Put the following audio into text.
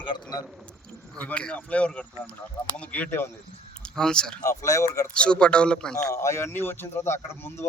కడుతున్నారు. ఇవన్నీ ఫ్లైఓవర్ కడుతున్నారు మేడం. ముందు గేటే ఉంది. అవును సార్. ఆ ఫ్లైఓవర్ కడుతున్నారు. Super development. అవన్నీ వచ్చిన తర్వాత అక్కడ ముందు.